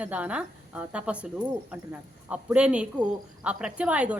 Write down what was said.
దాన తపస్సులు అంటున్నారు. అప్పుడే నీకు ఆ ప్రత్యవాయ.